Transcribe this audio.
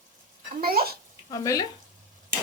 ಆಮೇಲೆ? ಆಮೇಲೆ.